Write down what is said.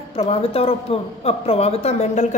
प्रभाविता और अप्रभाविता मेंडल का।